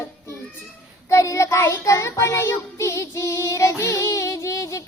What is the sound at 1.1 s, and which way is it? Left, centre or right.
Child singing, left.